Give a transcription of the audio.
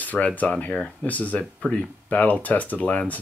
Threads on here. This is a pretty battle-tested lens.